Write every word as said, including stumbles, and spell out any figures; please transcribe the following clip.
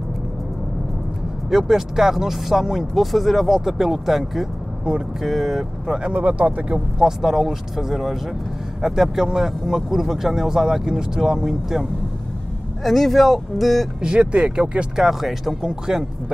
Eu, para este carro não esforçar muito, vou fazer a volta pelo tanque, porque é uma batota que eu posso dar ao luxo de fazer hoje, até porque é uma, uma curva que já não é usada aqui no Estoril há muito tempo. A nível de G T, que é o que este carro é, isto é um concorrente.